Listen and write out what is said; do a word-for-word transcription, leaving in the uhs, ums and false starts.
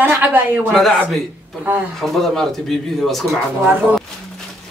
Ana cabaaye waa. Madaa cabay. Ah. Xambada maaragtay biibida waa iska macaan. Waa run.